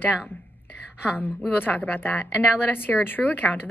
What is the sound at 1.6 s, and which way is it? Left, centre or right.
A woman's voice, left.